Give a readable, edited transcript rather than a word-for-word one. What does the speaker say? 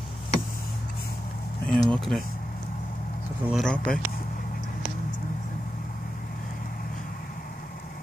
Man, look at it. It's lit up, eh?